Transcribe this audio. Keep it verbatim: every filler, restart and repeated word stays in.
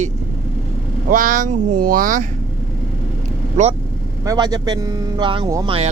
วางหัว รถไม่ว่าจะเป็นวางหัวใหม่